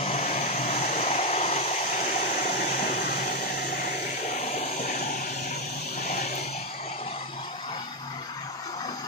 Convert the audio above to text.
(no speech)